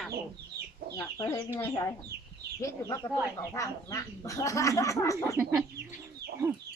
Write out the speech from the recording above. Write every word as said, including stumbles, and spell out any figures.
น่ะไปเฮ็ดยังไง เฮ็ดอยู่พักกระตุ้นของทางของน้า